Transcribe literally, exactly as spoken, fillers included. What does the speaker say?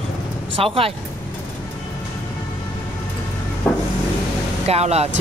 sáu khay. Cao là.